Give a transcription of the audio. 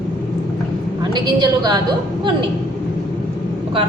అన్ని గింజలు కాదు, కొన్ని ఒక.